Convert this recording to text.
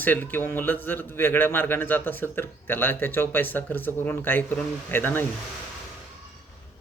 असेल किंवा मुलंच जर वेगळ्या मार्गाने जात असेल तर त्याला त्याच्यावर पैसा खर्च करून काही करून फायदा नाही.